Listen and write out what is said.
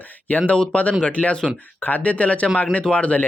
यंदा उत्पादन घटले असून खाद्यतेलाच्या मागणीत वाढ झाली.